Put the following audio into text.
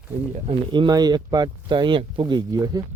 અને એમાં એક પાર્ટ તો અહીંયા પૂગી ગયો છે.